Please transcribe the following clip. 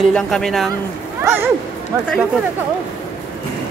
Bili lang kami ng... Ay! Ay! Mark, bakit?